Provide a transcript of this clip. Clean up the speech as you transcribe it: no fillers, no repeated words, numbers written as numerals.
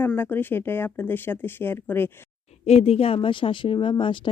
রান্না করি সেটাই আপনাদের সাথে শেয়ার করে। এদিকে আমার শাশুড়ি মা মাছটা।